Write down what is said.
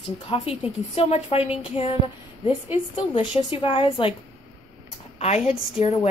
Coffee. Thank you so much, Finding Kim. This is delicious, you guys. Like, I had steered away.